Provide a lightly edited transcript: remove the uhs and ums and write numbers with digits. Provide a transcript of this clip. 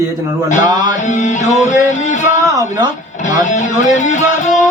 ကျွန်တော်တို့ကလာတီဒိုရေမီဖာဟုတ်ပြီနော်။လာတီဒိုရေမီဖာဆို။